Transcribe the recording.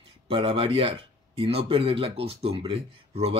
Para variar y no perder la costumbre,